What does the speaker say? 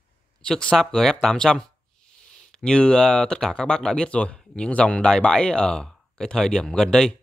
Chiếc Sharp GF800 như tất cả các bác đã biết rồi, những dòng đài bãi ở cái thời điểm gần đây.